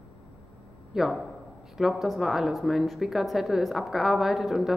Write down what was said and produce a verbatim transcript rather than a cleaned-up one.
Ja, ich glaube, das war alles. Mein Spickerzettel ist abgearbeitet und das